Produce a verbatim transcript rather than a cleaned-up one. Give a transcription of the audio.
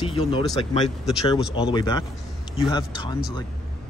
You'll notice like my the chair was all the way back. You have tons of like